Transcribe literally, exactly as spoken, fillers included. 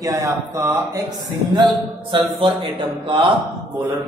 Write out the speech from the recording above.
क्या है आपका? एक single sulphur atom का मोलर।